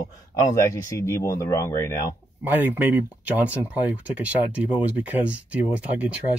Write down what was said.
I don't actually see Deebo in the wrong right now. I think maybe Johnson probably took a shot at Deebo was because Deebo was talking trash.